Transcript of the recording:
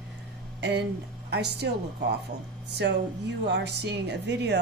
And I still look awful. So you are seeing a video.